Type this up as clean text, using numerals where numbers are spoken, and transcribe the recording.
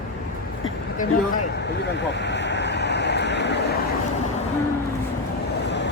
แต่เมืองไทย ไปอยู่แบงคอก.